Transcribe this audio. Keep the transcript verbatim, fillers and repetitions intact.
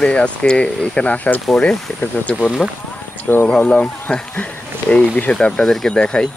আজকে এখানে আসার পরে এটা চোখে পড়লো, তো ভাবলাম এই বিষয়টা আপনাদেরকে দেখাই।